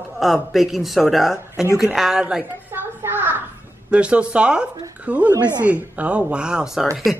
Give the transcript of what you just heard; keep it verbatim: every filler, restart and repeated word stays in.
Of baking soda, and you can add like. They're so soft. They're so soft? Cool, let me see. Oh, wow, sorry.